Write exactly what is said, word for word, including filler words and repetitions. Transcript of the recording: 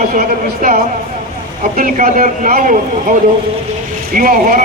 ಸ್ವಾಗತಿಸ್ತಾ ಅಬ್ದುಲ್ ಖಾದರ್ ನಾವು ಹೌದು ಯುವ ಹೋರಾಟ.